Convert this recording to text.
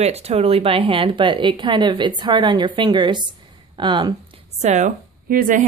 It totally by hand, but it's hard on your fingers. So here's a